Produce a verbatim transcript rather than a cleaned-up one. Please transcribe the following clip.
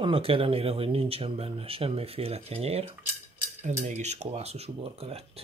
Annak ellenére, hogy nincsen benne semmiféle kenyér, ez mégis kovászos uborka lett.